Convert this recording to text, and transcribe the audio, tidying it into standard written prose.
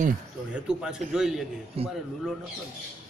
તો હેતુ પાછો જોઈ લે કે તું મારે લૂલો નતો ને.